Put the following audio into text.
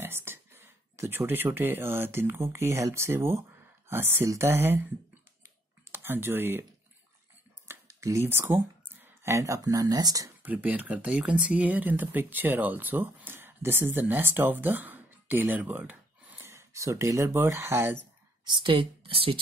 Nest. तो छोटे छोटे तिनकों की हेल्प से वो सिलता है जो ये लीव्स को एंड अपना नेस्ट प्रिपेयर करता है। You can see here in the picture also, this is the nest of the tailor bird. So tailor bird has stitched.